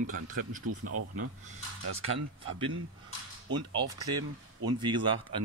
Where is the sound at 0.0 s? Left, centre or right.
Right.